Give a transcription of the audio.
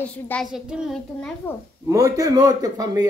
Ajuda a gente muito, né, vô? Muito, muito, família.